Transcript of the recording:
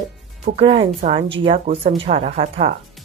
फुकरा इंसान जिया को समझा रहा था।